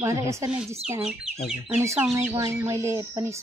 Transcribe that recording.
भनेर यसरी नै जिस्क्याएँ। अनि सँगै गएँ मैले पनि।